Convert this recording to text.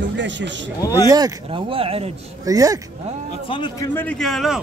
ولاش هادشي؟ ياك. راه واعر هادشي. ياك. تصنت كلمة اللي قالها.